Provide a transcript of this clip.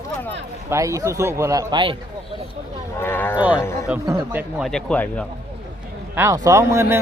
ไปอีซูซุพุ่นละไป โอ้ยต้องแจ็คงัวแจ็คข่วยพี่น้อง อ้าว21,000